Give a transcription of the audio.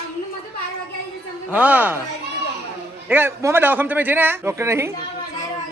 હા, એ મોહમ્મદ, દવાખાને તમે જઈને ડોક્ટર નહીં?